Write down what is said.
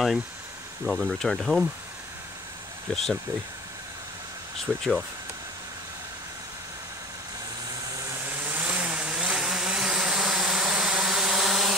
Rather than return to home, just simply switch off.